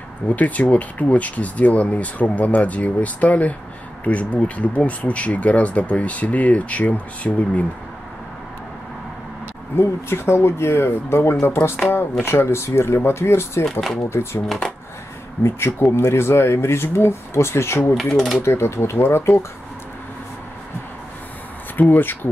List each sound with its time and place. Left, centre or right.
0.4 s speech: left
9.8 s speech: left
13.7 s speech: centre
14.0 s speech: left
15.4 s speech: left
17.9 s speech: centre
18.4 s speech: left
21.7 s speech: left